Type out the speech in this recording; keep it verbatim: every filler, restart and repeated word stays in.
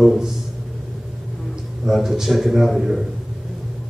Uh, to checking out of here.